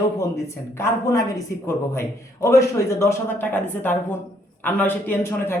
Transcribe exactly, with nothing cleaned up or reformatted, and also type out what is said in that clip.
Phone দিচ্ছেন, কার phone আগে receive করবো ভাই? অবশ্যই যে দশ হাজার টাকা দিছে তার ফোন, আর নয় সে টেনশনে থাকবে।